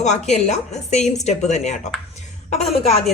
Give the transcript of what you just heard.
ബാക്കിയെല്ലാം same step തന്നെയാട്ടോ. അപ്പോൾ നമുക്ക് ആദ്യം